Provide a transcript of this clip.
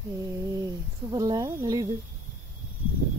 ஏய் சூப்பர்ல நெளியுது.